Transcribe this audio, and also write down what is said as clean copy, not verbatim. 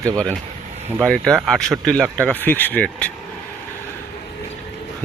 পারেন। বাড়িটা 68 লাখ টাকা ফিক্সড রেট।